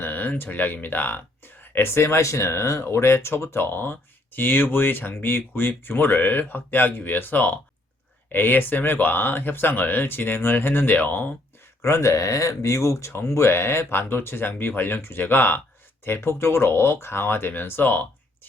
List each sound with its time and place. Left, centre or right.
0.0 s speech: left
11.8 s speech: left